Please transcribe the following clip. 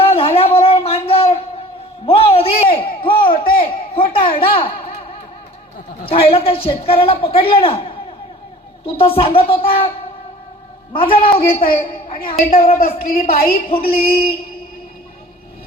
झाल्याबरोबर मांजर मोदी खोटे खोटारडा. खायला त्या शेतकऱ्याला पकडलं ना, तू तर सांगत होता माझं नाव घेत आहे आणि आयंडावर बसलेली बाई फुगली.